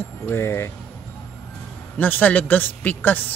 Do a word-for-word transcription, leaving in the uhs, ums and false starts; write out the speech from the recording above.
We. Nasa Legazpi.